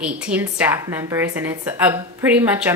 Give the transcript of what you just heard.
18 staff members, and it's pretty much a